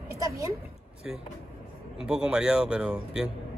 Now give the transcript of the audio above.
¿Estás bien? Sí, un poco mareado, pero bien.